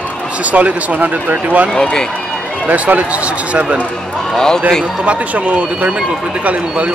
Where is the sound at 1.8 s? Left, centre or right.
Left.